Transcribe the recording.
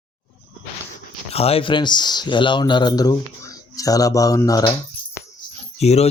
Hi friends, ఎలా ఉన్నారు అందరూ? చాలా బాగున్నారా? ఈరోజు.